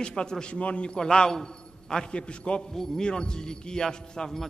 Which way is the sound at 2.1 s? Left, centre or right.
Left.